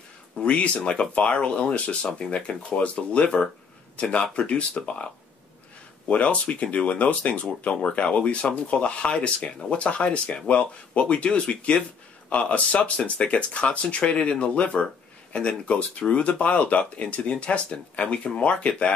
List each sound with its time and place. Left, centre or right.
0.4 s speech: left